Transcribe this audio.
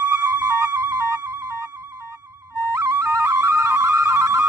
(no speech)